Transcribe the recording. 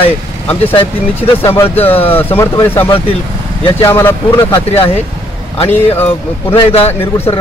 आहे. आमचे साहेब ती निश्चितच समर्थपणे सांभाळतील याची आम्हाला पूर्ण खात्री आहे. आणि पुन्हा एकदा निरगुडसर.